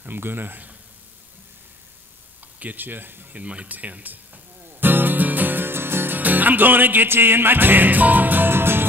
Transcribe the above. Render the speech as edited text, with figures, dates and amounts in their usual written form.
I'm gonna get you in my tent. I'm gonna get you in my tent.